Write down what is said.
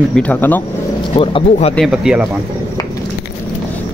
मीठा खाता हूँ और अबू खाते हैं पत्ती वाला पान।